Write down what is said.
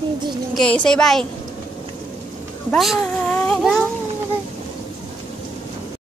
Okay, say bye. Bye. Bye.